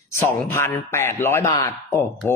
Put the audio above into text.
2,800 บาทโอ้โห